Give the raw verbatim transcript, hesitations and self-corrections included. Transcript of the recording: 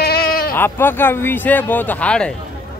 आपा का विषय बहुत हार्ड है.